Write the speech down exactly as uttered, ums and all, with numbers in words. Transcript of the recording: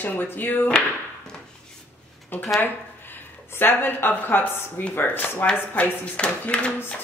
With you. Okay. Seven of Cups reverse. Why is Pisces confused?